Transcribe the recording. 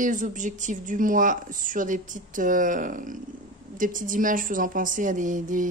Des objectifs du mois sur des petites images faisant penser à des